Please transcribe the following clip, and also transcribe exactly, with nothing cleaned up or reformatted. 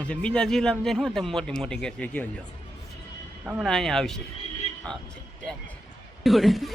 છે. બીજા જિલ્લામાં જઈને શું તમે મોટી મોટી કરશે, કયો લ્યો, હમણાં અહીંયા આવશે, આમ છે તેમ છે.